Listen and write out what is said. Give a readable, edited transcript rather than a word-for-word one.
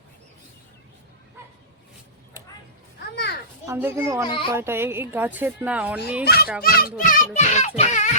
আমাদের কিন্তু অনেক কয়টা এই গাছের না অনেক ড্রাগন ধরেছিল, চলেছে।